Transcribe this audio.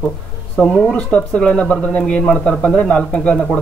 So ಮೂರು ಸ್ಟೆಪ್ಸ್ಗಳನ್ನು ಬರೆದ್ರೆ ನಿಮ್ಗೆ ಏನು ಮಾಡ್ತಾರಪ್ಪ ಅಂದರೆ 4 ಅಂಕಗಳನ್ನು ಕೊಡ್ತಾರೆ.